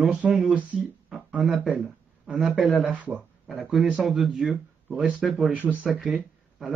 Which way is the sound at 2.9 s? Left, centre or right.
Right.